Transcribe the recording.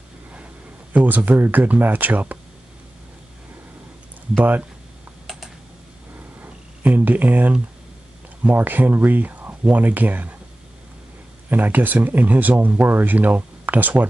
It was a very good matchup. But in the end, Mark Henry won again. And I guess in his own words, you know, that's what